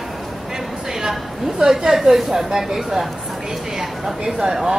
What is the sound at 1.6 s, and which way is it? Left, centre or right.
Speech, centre.